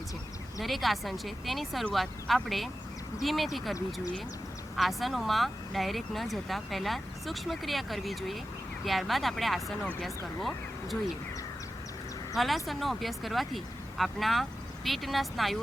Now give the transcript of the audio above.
છે. દરેક આસન છે તેની શરૂઆત આપણે ધીમેથી કરવી જોઈએ. આસનોમાં ડાયરેક્ટ ન જતાં પહેલાં સૂક્ષ્મ ક્રિયા કરવી જોઈએ, ત્યારબાદ આપણે આસનનો અભ્યાસ કરવો જોઈએ. હલાસનનો અભ્યાસ કરવાથી આપણા પેટના સ્નાયુઓ.